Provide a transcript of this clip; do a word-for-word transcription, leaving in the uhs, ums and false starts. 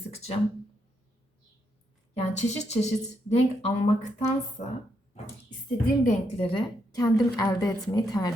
Sıkacağım. Yani çeşit çeşit renk almaktansa istediğim renkleri kendim elde etmeyi tercih.